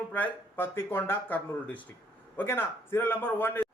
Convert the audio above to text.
Price, Pattikonda, Kurnool district. ఓకేనా? Serial number 1.